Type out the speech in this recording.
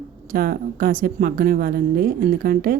కాసేపు మగ్గనివ్వాలండి. ఎందుకంటే.